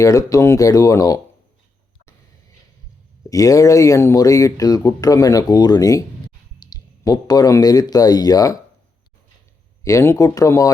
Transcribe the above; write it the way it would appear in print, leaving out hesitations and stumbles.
எடுத்துங் கெடுவனோ? ஏழை என் முறையீட்டில் குற்றமென கூறுநீ முப்புரம் எரித்த ஐயா என் குற்றமா?